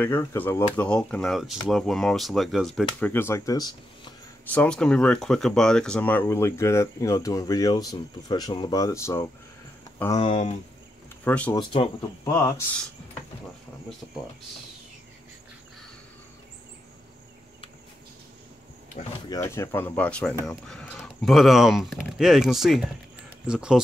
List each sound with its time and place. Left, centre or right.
0.0 s speech: centre
4.5 s speech: centre
10.2 s speech: left
11.2 s speech: centre
11.5 s speech: centre
19.2 s speech: centre